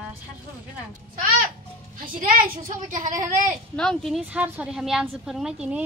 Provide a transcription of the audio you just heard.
Sir phone kenang. Sir! Hasi de, sosok baca hare hare. Nong tini sir sori hamya ang se phwrwngnai tini.